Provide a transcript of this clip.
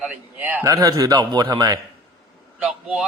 อะไรอย่างเงี้ย แล้วเธอถือดอกบัวทำไม ดอกบัว